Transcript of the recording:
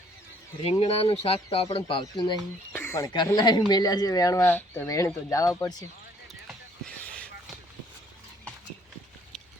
રીંગણાનું શાક તો આપણને ભાવતું નહીં, પણ ઘરના એ મેલ્યા છે વેણવા, તો વેણ તો જવા પડશે.